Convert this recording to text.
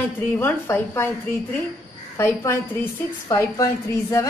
31, 5.33, 5.36, 5.37.